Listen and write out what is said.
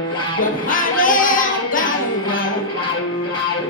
But I never got around.